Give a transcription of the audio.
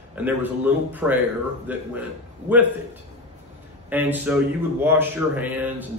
And there was a little prayer that went with it. And so you would wash your hands and